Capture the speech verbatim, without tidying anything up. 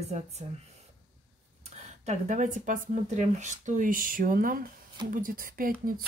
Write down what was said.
Так, давайте посмотрим, что еще нам будет в пятницу.